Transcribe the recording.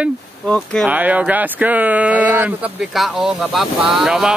Oke. Ayo gaskeun. Saya tetap di KO, nggak apa-apa. Nggak apa.